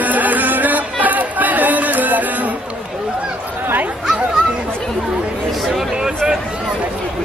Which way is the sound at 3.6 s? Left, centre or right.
Right.